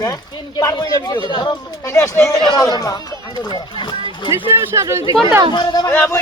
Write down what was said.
কোনটা?